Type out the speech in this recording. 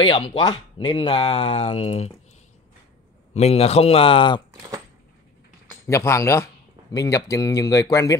Ẩm quá nên là mình không nhập hàng nữa. Mình nhập những người quen biết.